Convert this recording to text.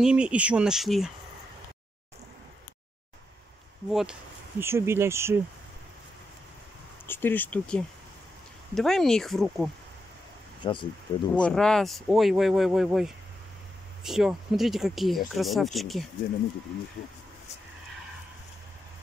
Ними еще нашли. Вот, еще беляши. 4 штуки. Давай мне их в руку. Сейчас я пойду. Ой, раз. Ой, ой, ой, ой, ой. Все, смотрите, какие красавчики. 2 минуты принесу.